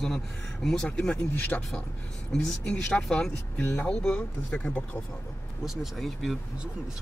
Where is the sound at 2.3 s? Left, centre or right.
Centre.